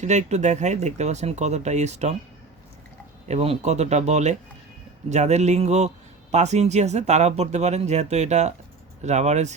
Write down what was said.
এটা একটু দেখাই, দেখতে পাচ্ছেন কতটা স্ট্রং এবং কতটা বলে। যাদের লিঙ্গ 5 ইঞ্চি আছে তারাও পড়তে পারেন, যেহেতু এটা রাবারের।